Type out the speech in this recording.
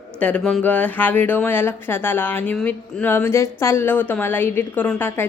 तर मग हा व्हिडिओ माझ्या लक्षात आला आणि मी म्हणजे चाललं होतं मला एडिट करून टाकायचं.